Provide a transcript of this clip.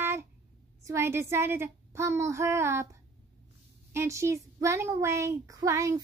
So I decided to pummel her up. And she's running away, crying.